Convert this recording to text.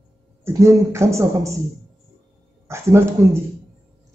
2 55، احتمال تكون دي.